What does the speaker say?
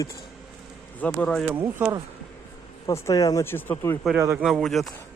Забирає мусор, постоянно чистоту и порядок наводят.